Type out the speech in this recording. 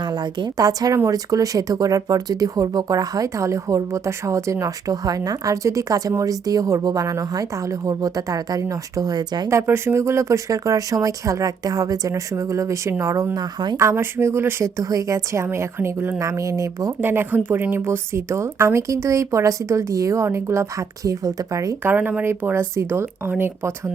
না লাগে। তাছাড়া মরিচগুলো সেদ্ধ করার পর যদি হরবো করা হয় তাহলে হরবোটা সহজে নষ্ট হয় না, আর যদি কাঁচা মরিচ দিয়ে হরবো বানানো হয় তাহলে হরবোটা তাড়াতাড়ি নষ্ট হয়ে যায়। তারপর সুমিগুলো পরিষ্কার করার সময় খেয়াল রাখতে হবে যেন সুমিগুলো বেশি নরম না হয়। আমার সুমিগুলো সেদ্ধ হয়ে গেছে, আমি এখন এগুলো নামিয়ে নেব। দেন এখন পরে নিব শীতল। আমি কিন্তু এই পোড়া শীতল দিয়েও অনেকগুলো ভাত খেয়ে ফেলতে পারি, কারণ আমার এই পোড়া শীতল অনেক পছন্দ।